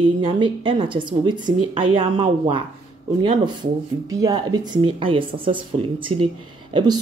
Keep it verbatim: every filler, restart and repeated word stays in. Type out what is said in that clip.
Nyame ɛna kyerɛ sɛ wɔbɛtumi ayɛ ama wo a, onuadɔfoɔ, biribiara bɛtumi ayɛ successful. Nti ne.